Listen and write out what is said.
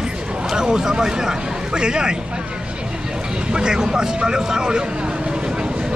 来5、3百啥？不济啥？不济500、400了，3号了。